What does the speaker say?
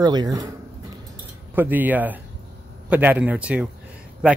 Earlier, put that in there too. That